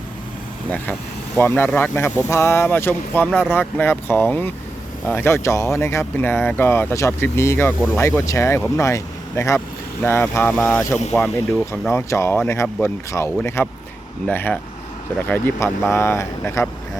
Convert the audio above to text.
นะครับ ความน่ารักนะครับ ผมพามาชมความน่ารักนะครับของ เจ้าจ๋อนะครับนะก็ถ้าชอบคลิปนี้ก็กดไลค์กดแชร์ให้ผมหน่อยนะครับนะพามาชมความเอ็นดูของน้องจ๋อนะครับ บนเขานะครับนะฮะสำหรับใครที่ผ่านมานะครับ